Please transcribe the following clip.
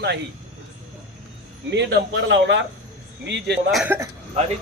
नाही. मी डंपर लावणार, मी जे होणार आणि.